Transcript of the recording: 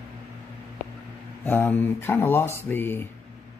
Kind of lost the